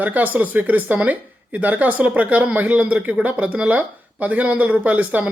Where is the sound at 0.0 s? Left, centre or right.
Right.